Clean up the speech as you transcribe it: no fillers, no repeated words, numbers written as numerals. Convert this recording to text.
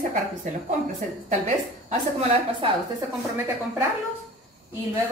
Para que usted los compre. Tal vez hace como la vez pasada, usted se compromete a comprarlos y luego.